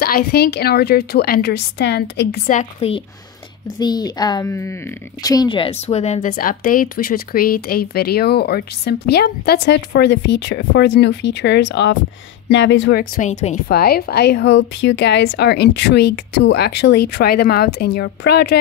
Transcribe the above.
I think in order to understand exactly the changes within this update, we should create a video or just simply, yeah, that's it for the feature, for the new features of Navisworks 2025. I hope you guys are intrigued to actually try them out in your project.